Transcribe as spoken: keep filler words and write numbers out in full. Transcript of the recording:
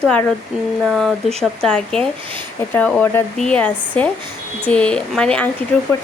আরও দুই সপ্তাহ আগে এটা অর্ডার দিয়ে আসছে যে মানে আংটিটার উপর।